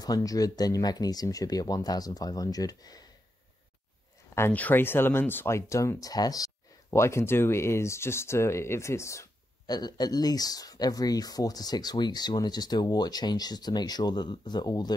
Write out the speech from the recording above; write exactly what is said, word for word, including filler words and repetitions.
hundred, then your magnesium should be at one thousand five hundred. And trace elements, I don't test. What I can do is just to, if it's at, at least every four to six weeks, you wanna just do a water change just to make sure that, that all the